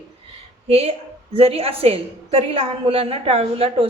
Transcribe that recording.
हे जरी असेल तरी लहान मुलांना टाळूला.